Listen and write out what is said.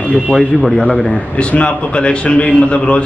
Look wise भी बढ़िया लग रहे हैं। इसमें आपको कलेक्शन भी मतलब रोज।